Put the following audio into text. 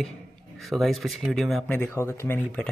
So guys, पिछली video में आपने देखा होगा कि मैंने ये बेटा।